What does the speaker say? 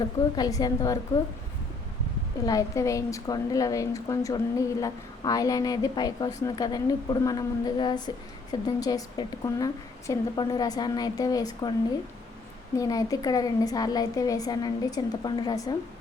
వరకు కలిసేంత వరకు ఇలా అయితే వేయించుకోండి. ఇలా వేయించుకొని చూడండి, ఇలా ఆయిల్ అనేది పైకి వస్తుంది కదండి. ఇప్పుడు మనం ముందుగా సిద్ధం చేసి పెట్టుకున్న చింతపండు రసాన్ని అయితే వేసుకోండి. నేనైతే ఇక్కడ 2 సార్లు అయితే వేసానండి చింతపండు రసం.